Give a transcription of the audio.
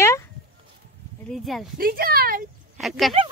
Result. Result.